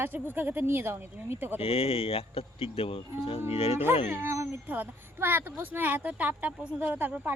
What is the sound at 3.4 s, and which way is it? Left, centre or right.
Speech, right.